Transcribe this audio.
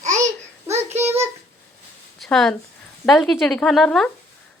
आई बघ, हे बघ. छान. दाल खिचडी खाणार ना?